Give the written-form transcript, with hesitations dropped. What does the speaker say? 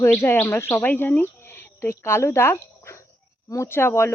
হয়ে যায়, আমরা সবাই জানি। তো এই কালো দাগ মোচা বলো।